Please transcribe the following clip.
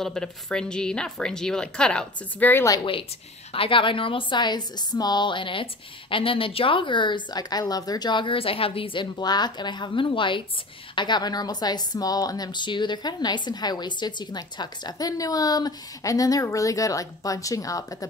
Little bit of fringy, not fringy, but like cutouts. It's very lightweight. I got my normal size small in it. And then the joggers, like I love their joggers. I have these in black and I have them in white. I got my normal size small in them too. They're kind of nice and high-waisted, so you can like tuck stuff into them. And then they're really good at like bunching up at the